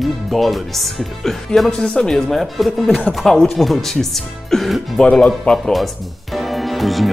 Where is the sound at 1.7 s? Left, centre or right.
Centre.